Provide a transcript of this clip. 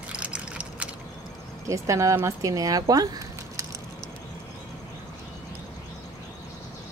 Aquí esta nada más tiene agua.